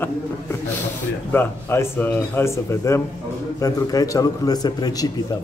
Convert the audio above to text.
Da, hai să vedem, pentru că aici lucrurile se precipită.